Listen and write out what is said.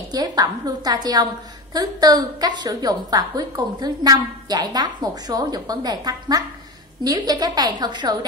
Chế phẩm glutathione. Thứ tư, cách sử dụng và cuối cùng thứ năm, giải đáp một số những vấn đề thắc mắc. Nếu như các bạn thật sự